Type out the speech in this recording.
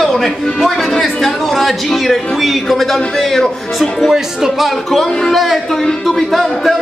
Voi vedreste allora agire qui come dal vero su questo palco Amleto il dubitante.